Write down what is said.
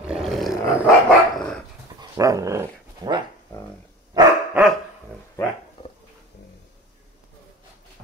(no speech)